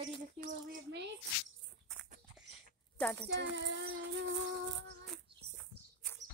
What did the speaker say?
Ready to see what we have made? Dun, dun, dun.